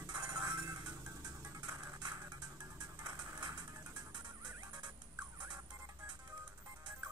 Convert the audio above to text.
(no speech)